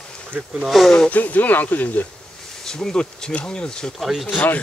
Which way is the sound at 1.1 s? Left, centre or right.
Left.